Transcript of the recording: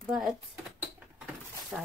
But, sorry.